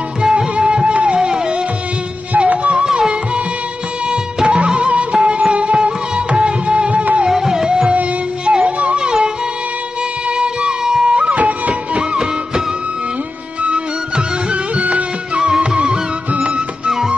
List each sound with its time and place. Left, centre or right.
0.2 s music: right
2.3 s music: right
2.8 s music: centre
7.2 s music: centre
8.6 s music: right
8.9 s music: right
10.8 s a sound: centre
11.1 s music: right
11.4 s music: right
12.0 s music: centre